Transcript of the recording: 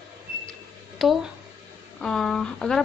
तो अगर आप।